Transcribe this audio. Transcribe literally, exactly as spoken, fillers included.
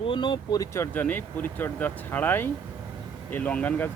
কোনো পরিচর্যা নেই, পরিচর্যা ছাড়াই এই লঙ্গান গাছ।